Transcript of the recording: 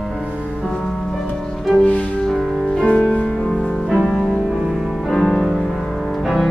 (no speech)